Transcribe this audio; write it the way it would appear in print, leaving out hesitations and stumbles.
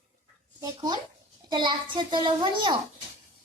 দেখুন, এটা লাগছে তো লোভনীয়।